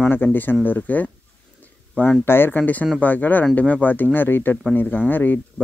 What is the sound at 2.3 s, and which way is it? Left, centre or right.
Speech, left.